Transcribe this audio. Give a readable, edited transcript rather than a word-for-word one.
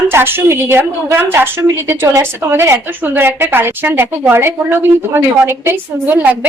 400 milligram, 2 গ্রাম 400 মিলিতে চলে আসছে তোমাদের এত সুন্দর একটা কালেকশন। দেখো, গলায় পরলেও কিন্তু তোমাদের অনেকটাই সুন্দর লাগবে।